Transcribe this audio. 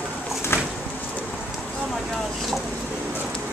Oh my gosh.